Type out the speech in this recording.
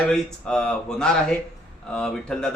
त्यावेळीच होणार आहे. विठ्ठलदादा.